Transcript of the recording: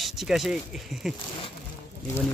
Thik ase. Nibo, nibo.